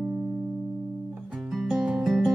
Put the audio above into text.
(no speech)